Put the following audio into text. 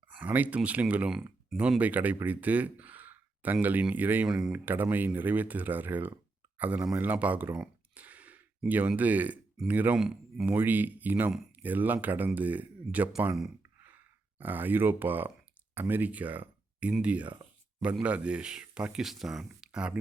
அனைத்து முஸ்லீம்களும் நோன்பை கடைபிடித்து தங்களின் இறைவனின் கடமையை நிறைவேற்றுகிறார்கள். அதை நம்ம எல்லாம் பார்க்குறோம். இங்கே வந்து நிறம், மொழி, இனம் எல்லாம் கடந்து ஜப்பான், ஐரோப்பா, அமெரிக்கா, இந்தியா, பங்களாதேஷ், பாகிஸ்தான் அப்படின்னு.